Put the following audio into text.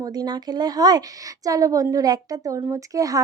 Smoothie না খেলে হয়? চলো বন্ধুরা, একটা তরমুজকে।